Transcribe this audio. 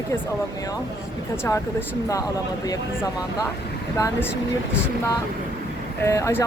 Herkes alamıyor. Birkaç arkadaşım da alamadı yakın zamanda. Ben de şimdi yurt dışında ajans